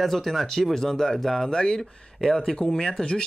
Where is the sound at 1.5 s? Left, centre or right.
Left.